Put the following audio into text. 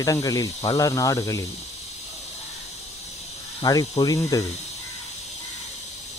இடங்களில், பல நாடுகளில் மழை பொழிந்தது.